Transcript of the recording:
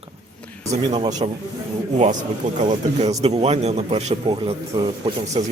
Заміна ваша у вас викликала таке здивування на перший погляд. Потім все.